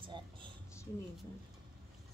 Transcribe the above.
It. She needs it.